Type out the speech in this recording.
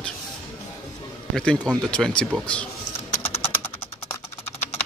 I think under 20 bucks.